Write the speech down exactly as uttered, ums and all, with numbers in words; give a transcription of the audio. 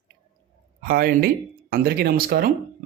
Hi అండి, అందరికీ నమస్కారం.